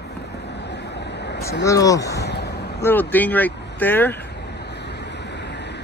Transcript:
It's a little ding right there.